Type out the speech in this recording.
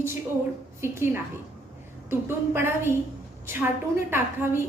ओढ फिकी नाही. तुटून पडावी, छाटून टाकावी.